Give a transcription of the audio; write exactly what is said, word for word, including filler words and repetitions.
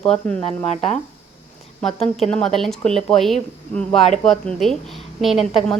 పోతుంది అనమాట. మొత్తం కింద మొదల నుంచి కుళ్ళిపోయి వాడిపోతుంది. నేను ఇంతకుముందు.